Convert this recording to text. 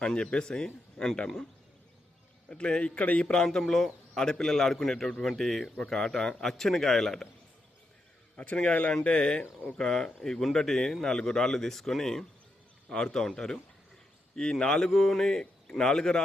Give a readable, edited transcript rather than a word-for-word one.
అని చెప్పేసి అంటాము. అట్లే ఇక్కడ ఈ ప్రాంతంలో ఆడపిల్లలు ఆడుకునేటటువంటి ఒక ఆట అచ్చనగాయలాట. అచ్చనగాయల అంటే ఒక ఈ గుండ్రటి 4 రాళ్ళు తీసుకొని ఆడుతూ ఉంటారు. ఈ నాలుగు